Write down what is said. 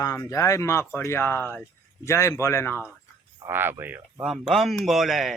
જય માં ખોડિયાર, જય ભોલેનાથ. હા ભાઈ. બમ બમ બોલે.